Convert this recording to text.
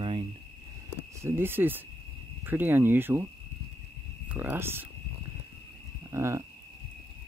Rain. So this is pretty unusual for us.